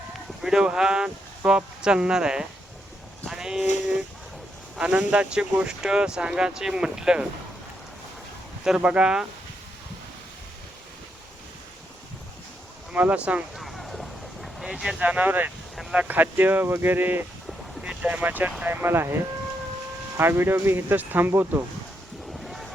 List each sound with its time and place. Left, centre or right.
0.4 s speech: centre
8.6 s speech: centre
12.9 s speech: centre
13.6 s boat: centre
14.6 s speech: centre
15.0 s speech: right
15.7 s a sound: centre
16.0 s speech: right
20.1 s speech: right
22.3 s a sound: centre